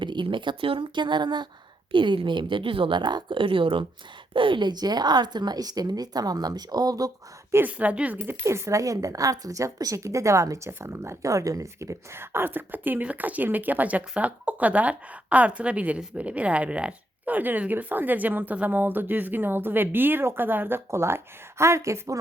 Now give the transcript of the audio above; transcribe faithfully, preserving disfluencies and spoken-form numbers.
Bir ilmek atıyorum kenarına. Bir ilmeğimi de düz olarak örüyorum. Böylece artırma işlemini tamamlamış olduk. Bir sıra düz gidip bir sıra yeniden artıracağız. Bu şekilde devam edeceğiz hanımlar. Gördüğünüz gibi. Artık patiğimizi kaç ilmek yapacaksak o kadar artırabiliriz. Böyle birer birer. Gördüğünüz gibi son derece muntazam oldu, düzgün oldu ve bir o kadar da kolay. Herkes bunu